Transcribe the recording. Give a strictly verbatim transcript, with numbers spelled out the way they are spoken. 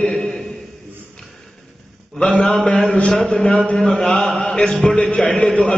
وا نہ میں رساں تے نہ توں منا، اس بڈھے جھڑلے توں۔